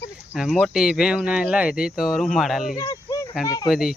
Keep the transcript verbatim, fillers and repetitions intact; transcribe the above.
અને મોટી ભેહું ના લાવી હતી તો રૂમાડા લઈએ, કારણ કે કોઈ દી.